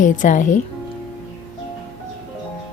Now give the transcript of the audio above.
घ्यायचा आहे.